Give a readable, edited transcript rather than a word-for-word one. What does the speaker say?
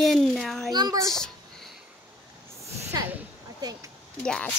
Number 7, I think. Yeah, it's